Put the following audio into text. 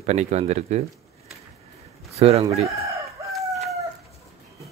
விற்பனைக்கு வந்திருக்கு. சூரங்குடி.